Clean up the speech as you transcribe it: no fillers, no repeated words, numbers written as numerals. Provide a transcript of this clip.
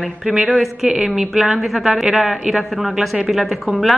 Primero es que en mi plan de esta tarde era ir a hacer una clase de pilates con Blanca.